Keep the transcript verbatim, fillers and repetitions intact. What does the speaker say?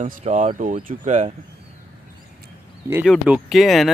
Start हो चुका है। ये जो डोके हैं ना।